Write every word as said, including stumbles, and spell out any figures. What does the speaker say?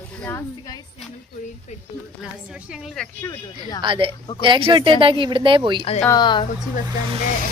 Last guys, ഞങ്ങൾ കുഴിയിൽ പെട്ടു ലാസ്റ്റ്. പക്ഷെ ഞങ്ങൾ രക്ഷപ്പെട്ടു. അതെ, രക്ഷപ്പെട്ടാക്കി ഇവിടുന്നേ പോയി. ആ. കൊച്ചി ബസ് സ്റ്റാൻഡിന്റെ.